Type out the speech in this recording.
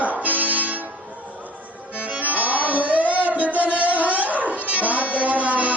ಆಹೋ ಪಿತನೇ. Bhargavarama.